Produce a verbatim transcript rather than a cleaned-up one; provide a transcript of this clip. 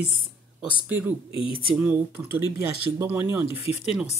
Hospital èyí tí wọ́n open, torí bí a ṣe gbọ́, wọn ní on the fifteen of.